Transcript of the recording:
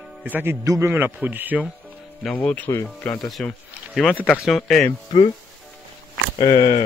C'est ça qui double la production dans votre plantation. Vraiment, cette action est un peu